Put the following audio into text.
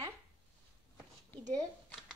ഇത്.